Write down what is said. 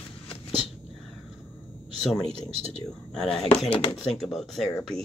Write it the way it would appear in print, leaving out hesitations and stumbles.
So many things to do. And I can't even think about therapy.